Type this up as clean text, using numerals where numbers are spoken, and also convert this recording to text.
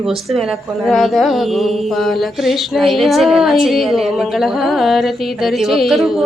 వస్తువు ఎలా కొనాలి, రాధా గోపాల కృష్ణయ్య ఇదిగో మంగళహారతి దరిచేయు.